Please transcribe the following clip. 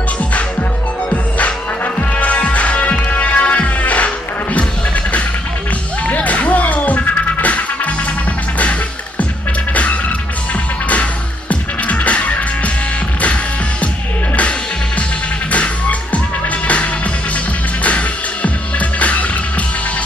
Next round.